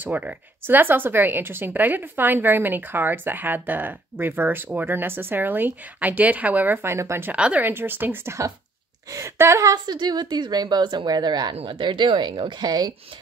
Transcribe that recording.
Order. So that's also very interesting, but I didn't find very many cards that had the reverse order necessarily. I did, however, find a bunch of other interesting stuff that has to do with these rainbows and where they're at and what they're doing, okay?